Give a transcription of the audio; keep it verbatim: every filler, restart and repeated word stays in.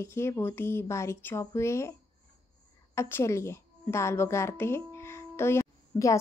देखिए बहुत ही बारीक चॉप हुए हैं। अब चलिए दाल बघारते हैं। तो यहाँ गैस।